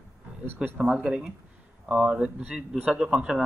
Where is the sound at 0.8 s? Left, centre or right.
Centre.